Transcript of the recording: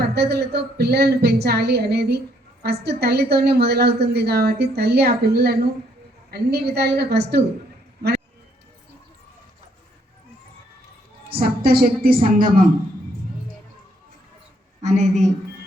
పద్ధతులతో పిల్లలను పెంచాలి అనేది ఫస్ట్ తల్లితోనే మొదలవుతుంది. కాబట్టి తల్లి ఆ పిల్లలను అన్ని విధాలుగా ఫస్ట్ మన సప్తశక్తి సంగమం అనేది.